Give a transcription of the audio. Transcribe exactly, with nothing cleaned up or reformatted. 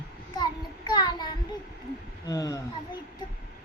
കണ്ണ് കാണാൻ പറ്റും. ആ. അപ്പൊ ഇത്.